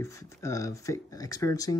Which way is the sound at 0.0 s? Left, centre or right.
Centre.